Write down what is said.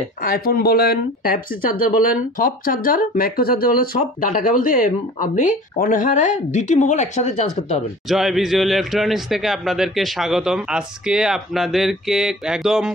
IPhone বলেন, type C charger বলেন, সব charger, micro charger বলেন, সব ডাটা কেবল দিয়ে আপনি অনাহারে দুইটি মোবাইল একসাথে চার্জ করতে পারবেন। জয় বিজয় ইলেকট্রনিক্স থেকে আপনাদেরকে স্বাগতম। আজকে আপনাদেরকে একদম